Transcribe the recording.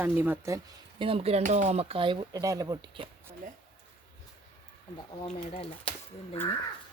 തണ്ണിമത്തൻ. ഇനി നമുക്ക് രണ്ട് ഓമക്കായ ഇല പൊട്ടിക്കാം. അല്ലേ? എന്താ ഓമയുടെ ഇല ഇതുണ്ടെങ്കിൽ.